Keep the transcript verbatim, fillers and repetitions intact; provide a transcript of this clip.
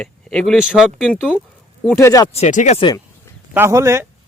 এগুলি সব কিন্তু উঠে যাচ্ছে, ঠিক আছে? তাহলে।